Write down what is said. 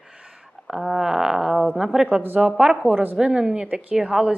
Наприклад, в зоопарку розвинені такі галузі.